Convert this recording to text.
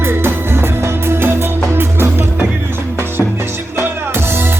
Devam devam lütfen, bak ne geliyor şimdi. Şimdi şimdi oyna.